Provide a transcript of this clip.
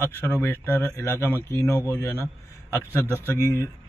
अक्सर व बेशतर इलाका मकीनों को जो है ना अक्सर दस्तगीर।